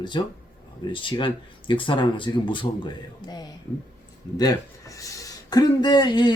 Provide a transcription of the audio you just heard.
그렇죠? 그래서 시간 역사라는 것이 무서운 거예요. 네. 그런데 이